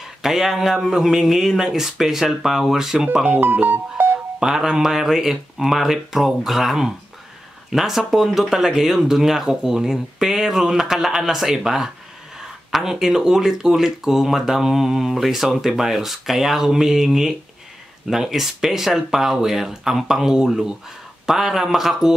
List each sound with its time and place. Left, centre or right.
0.0 s speech: centre
3.3 s speech: right
4.4 s speech: centre